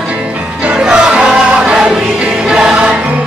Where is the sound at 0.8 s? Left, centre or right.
Centre.